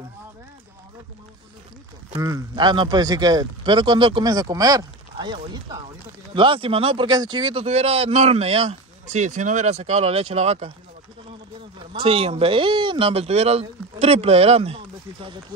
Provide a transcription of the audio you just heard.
Vas a ver, ya vas a ver cómo va a poner el chivito. Ah, no, pues sí que... Pero cuando él comienza a comer. Ay, ahorita que ya... Lástima, ¿no? Porque ese chivito estuviera enorme ya. Sí, si no hubiera sacado la leche la vaca. Si la vaquita no se nos hubiera enfermado. Sí, hombre, no, hombre, estuviera el triple de grande. No, hombre, si sabe.